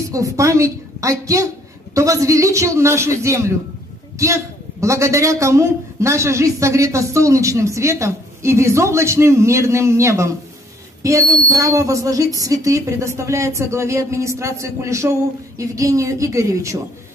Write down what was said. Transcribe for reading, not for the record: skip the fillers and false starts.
В память о тех, кто возвеличил нашу землю, тех, благодаря кому наша жизнь согрета солнечным светом и безоблачным мирным небом. Первым право возложить цветы предоставляется главе администрации Кулешову Евгению Игоревичу.